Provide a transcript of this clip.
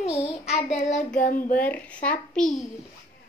Ini adalah gambar sapi.